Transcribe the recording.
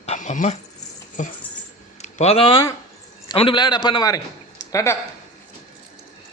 ஆமாம்மா, போதும். அப்படி விளையாட அப்பா என்ன வாரேன். டாட்டா.